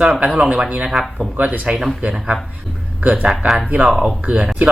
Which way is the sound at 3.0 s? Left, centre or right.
Right.